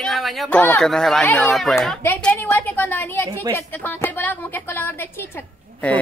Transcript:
¿Cómo que no se bañó, pues? Dave viene igual que cuando venía chicha, con aquel volado como que es colador de chicha.